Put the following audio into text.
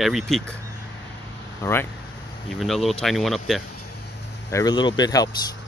Every peak. All right, even the little tiny one up there. Every little bit helps.